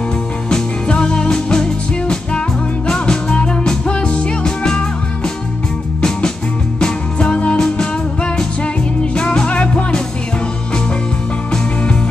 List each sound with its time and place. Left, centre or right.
0.5 s music: centre
5.9 s music: centre
11.5 s music: centre